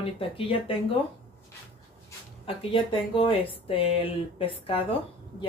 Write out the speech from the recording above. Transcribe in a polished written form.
Bonita, aquí ya tengo el pescado.